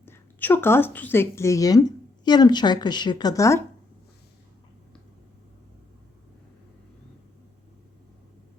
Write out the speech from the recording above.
Çok az tuz ekleyin. Yarım çay kaşığı kadar.